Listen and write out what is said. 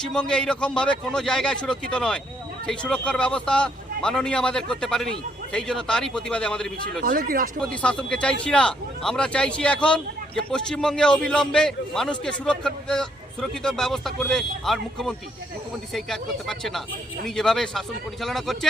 পশ্চিমবঙ্গে এইরকমভাবে কোনো জায়গায় সুরক্ষিত নয়, সেই সুরক্ষার ব্যবস্থা মাননীয় আমাদের করতে পারেনি, সেই জন্য তারই প্রতিবাদে আমাদের মিছিল হচ্ছে। রাষ্ট্রপতি শাসনকে চাইছি না, আমরা চাইছি এখন যে পশ্চিমবঙ্গে অবিলম্বে মানুষকে সুরক্ষিত ব্যবস্থা করবে। আর মুখ্যমন্ত্রী সেই কাজ করতে পারছে না, উনি যেভাবে শাসন পরিচালনা করছে।